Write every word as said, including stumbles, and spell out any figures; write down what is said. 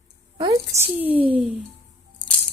옳지.